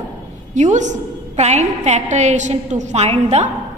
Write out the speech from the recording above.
Use prime factorization to find the